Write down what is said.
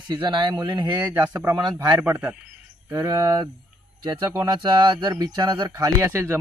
Season आहे म्हणून हे जास्त प्रमाणात बाहेर पडतात. तर ज्याचा कोणाचा जर बिछाना जर खाली असेल.